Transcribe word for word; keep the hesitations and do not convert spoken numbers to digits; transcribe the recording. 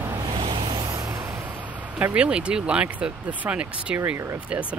I really do like the, the front exterior of this, and